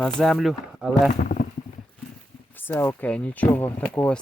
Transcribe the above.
На землю, але все окей, нічого такого.